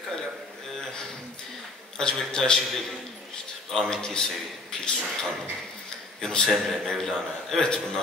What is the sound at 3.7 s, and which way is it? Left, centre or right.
Speech, centre.